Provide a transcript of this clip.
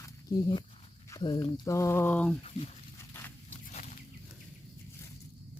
กี่เห็ดเผิ้งตอง